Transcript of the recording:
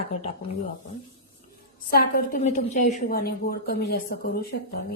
साखर टाकून घेऊ आपण. साखर तुम्ही तुमच्या हिशोबाने गोड कमी जास्त करू शकता. मी.